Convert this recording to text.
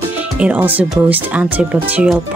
It also boasts antibacterial